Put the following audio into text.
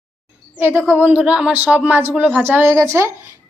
এই দেখো বন্ধুরা, আমার সব মাছগুলো ভাজা হয়ে গেছে।